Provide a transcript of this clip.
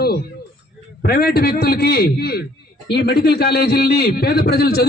Private వ్యక్తులకి ఈ medical కాలేజీల్ని పేద ప్రజలు చదువు.